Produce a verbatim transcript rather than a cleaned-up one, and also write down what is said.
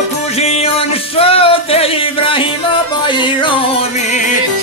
Kush janë sot e Ibrahim Bajramit.